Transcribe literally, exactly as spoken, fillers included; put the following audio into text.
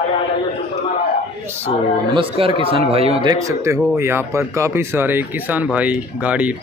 सो नमस्कार किसान भाइयों, देख सकते हो यहाँ पर काफ़ी सारे किसान भाई गाड़ी।